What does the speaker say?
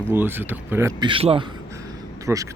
Вулиця так вперед пішла. Трошки.